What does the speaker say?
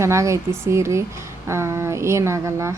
ಚೆನ್ನಾಗೈತಿ ಸೀರೆ, ಏನಾಗಲ್ಲ.